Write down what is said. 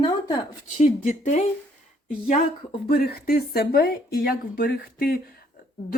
Кімната вчить дітей, як вберегти себе і як вберегти.